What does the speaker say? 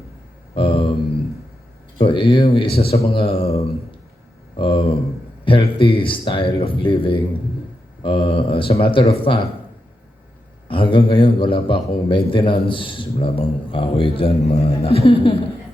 So, yung isa sa mga healthy style of living. As a matter of fact, hanggang ngayon wala pa akong maintenance, wala bang kahoy dyan, mga nakaw.